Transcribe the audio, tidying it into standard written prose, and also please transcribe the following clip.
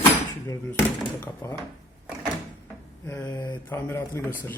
Şu gördüğünüz torpido kapağı. Tamiratını göstereceğim.